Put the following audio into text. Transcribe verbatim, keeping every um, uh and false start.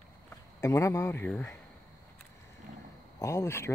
And when I'm out here, all the stress